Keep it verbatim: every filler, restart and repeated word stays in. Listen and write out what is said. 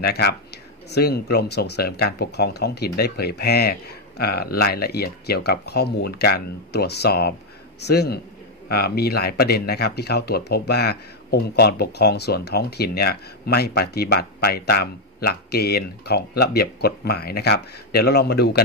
นะครับซึ่งกรมส่งเสริมการปกครองท้องถิ่นได้เผยแพร่ รายละเอียดเกี่ยวกับข้อมูลการตรวจสอบซึ่ง มีหลายประเด็นนะครับที่เขาตรวจพบว่าองค์กรปกครองส่วนท้องถิ่นเนี่ยไม่ปฏิบัติไปตามหลักเกณฑ์ของระเบียบกฎหมายนะครับเดี๋ยวเราลองมาดูกัน